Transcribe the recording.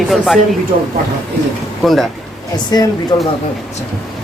Same beetle পাঠা, এই যে। কোনটা? সেম বিটল পাঠা বাচ্চা।